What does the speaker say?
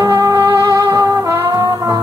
(no speech)